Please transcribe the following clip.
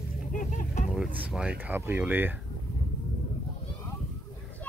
02 Cabriolet.